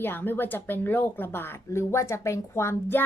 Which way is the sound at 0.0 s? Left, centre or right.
Left.